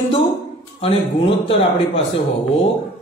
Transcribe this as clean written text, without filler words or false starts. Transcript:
બિંદુ અને ગુણોત્તર આપણી પાસે હોવો.